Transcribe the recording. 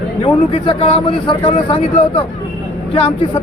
निवडणुकीच्या काळामध्ये सरकारनं सांगितलं होतं की आमची.